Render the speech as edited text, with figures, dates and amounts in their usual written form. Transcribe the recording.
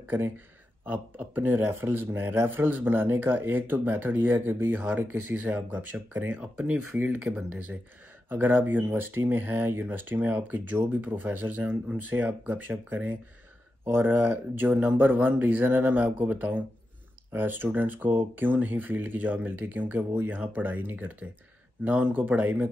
करें, आप अपने रेफरल्स बनाएं। रेफरल्स बनाने का एक तो मेथड ये है कि भाई हर किसी से आप गपशप करें अपनी फील्ड के बंदे से। अगर आप यूनिवर्सिटी में हैं, यूनिवर्सिटी में आपके जो भी प्रोफेसर्स हैं उनसे आप गपशप करें। और जो नंबर 1 रीज़न है ना, मैं आपको बताऊं स्टूडेंट्स को क्यों नहीं फील्ड की जॉब मिलती, क्योंकि वो यहाँ पढ़ाई नहीं करते, ना उनको पढ़ाई में।